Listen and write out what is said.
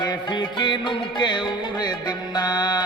ফিকিনুম কেউ রে দিম না।